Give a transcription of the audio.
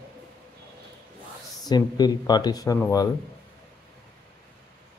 Simple partition wall.